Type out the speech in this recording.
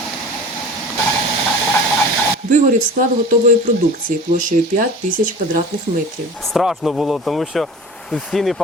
Вигорів склад готової продукції площею 5 тисяч квадратних метрів. Страшно було, тому що тут стіни.